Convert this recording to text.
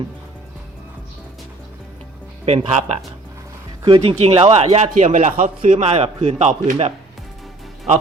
เป็นพับอ่ะ คือจริง ๆ แล้วอ่ะหญ้าเทียมเวลาเขาซื้อมาแบบผืนต่อผืนแบบ